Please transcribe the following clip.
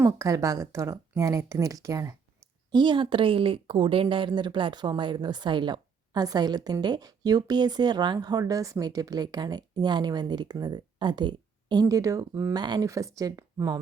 മുക്കാൽ ഭാഗത്തോളം ഞാൻ എത്തി നിൽക്കുകയാണ്. ഈ യാത്രയിൽ കൂടെ ഉണ്ടായിരുന്നൊരു പ്ലാറ്റ്ഫോമായിരുന്നു സൈലം. ആ സൈലത്തിന്റെ UPSC rank holders മീറ്റപ്പിലേക്കാണ് ഞാൻ വന്നിരിക്കുന്നത്. അതെ, എന്റെ ഒരു മാനിഫെസ്റ്റഡ്.